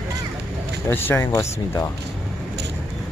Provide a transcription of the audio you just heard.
야시장인 것 같습니다.